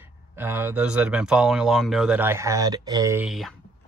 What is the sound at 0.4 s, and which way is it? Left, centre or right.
Speech, centre.